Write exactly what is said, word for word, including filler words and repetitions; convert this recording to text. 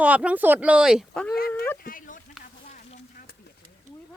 รอบทั้งสดเลยป๊าด ใช้รถนะคะ เพราะว่ารองเท้าเปียกเลย